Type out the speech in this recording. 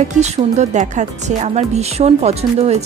কি সুন্দর দেখাচ্ছে, আমার ভীষণ পছন্দ হয়েছে।